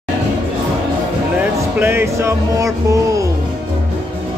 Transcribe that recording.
Let's play some more pool.